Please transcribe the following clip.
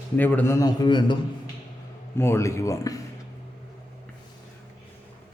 ഇനി ഇവിടുന്ന് നമുക്ക് വീണ്ടും മുകളിലേക്ക് പോകാം.